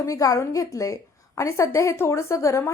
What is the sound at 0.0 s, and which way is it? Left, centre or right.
A woman's voice, left.